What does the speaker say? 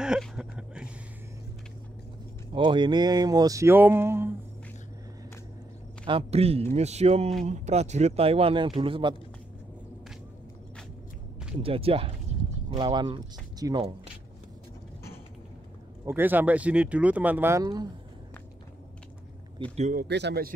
Oh, ini Museum ABRI, Museum Prajurit Taiwan yang dulu sempat menjajah melawan Cina. Oke, sampai sini dulu teman-teman video. Oke, sampai sini.